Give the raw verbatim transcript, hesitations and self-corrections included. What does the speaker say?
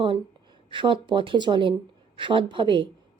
সৎ পথে চলেন, সৎভাবে।